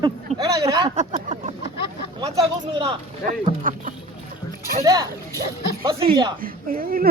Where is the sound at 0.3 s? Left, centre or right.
Centre.